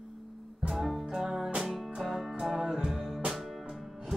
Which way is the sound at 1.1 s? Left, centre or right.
Centre.